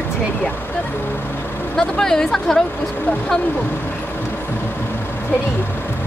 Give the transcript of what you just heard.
제리야. 그래. 나도 빨리 의상 갈아입고 싶다. 한복. 제리.